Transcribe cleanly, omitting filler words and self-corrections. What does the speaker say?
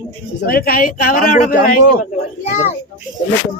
ഒരു കൈ കവർ അവിടെ പോയി വാങ്ങിക്ക് മക്കളെ.